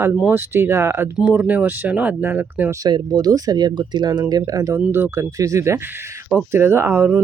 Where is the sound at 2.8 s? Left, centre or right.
Right.